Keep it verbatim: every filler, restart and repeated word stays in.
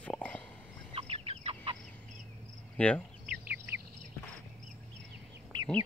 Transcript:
Fall. Yeah? Hmm.